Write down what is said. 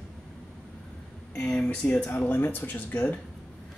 And we see it's out of limits, which is good.